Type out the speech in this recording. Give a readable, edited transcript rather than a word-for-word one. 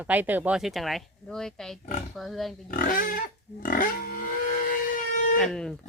ไกลเติบบ่ชื่อจังไร โดยไกลเติบกว่าเฮือนก็อยู่ไกล อัน